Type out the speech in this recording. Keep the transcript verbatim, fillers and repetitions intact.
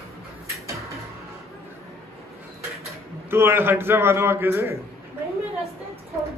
तू हट जा मानो आगे से। भाई मैं रास्ते छोड़।